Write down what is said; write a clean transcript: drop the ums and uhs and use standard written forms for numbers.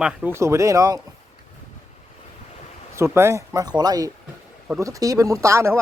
มาลูกสูบไปดิน้อง สุดไหมมาขอไล่ ขอดูสักทีเป็นบุญตาหน่อยครับ